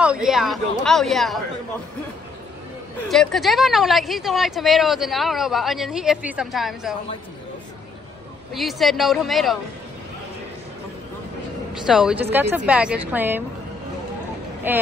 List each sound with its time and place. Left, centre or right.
0.0 s speech: centre
3.1 s speech: centre
8.5 s speech: centre
11.8 s speech: centre
14.7 s speech: centre